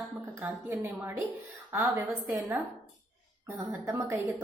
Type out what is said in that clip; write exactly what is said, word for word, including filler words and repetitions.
ಕ್ರಾಂತಿಯನ್ನೇ ಮಾಡಿ ಆ ವ್ಯವಸ್ಥೆಯನ್ನು ತಮ್ಮ ಕೈಗೆ.